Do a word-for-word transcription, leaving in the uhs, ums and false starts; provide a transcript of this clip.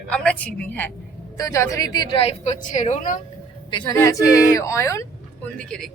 আমরা চিনি, হ্যাঁ। তো যথারীতি ড্রাইভ করছে রৌনক, পেছনে আছে অয়ন। কোন দিকে রে?